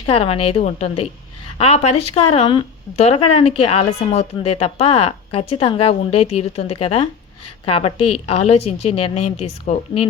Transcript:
పరిష్కారం అనేది ఉంటుంది. ఆ పరిష్కారం దొరకడానికి ఆలస్యమవుతుందే తప్ప ఖచ్చితంగా ఉండే తీరుతుంది కదా. కాబట్టి ఆలోచించి నిర్ణయం తీసుకో. నీ.